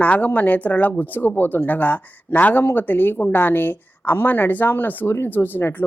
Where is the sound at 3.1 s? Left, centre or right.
Left.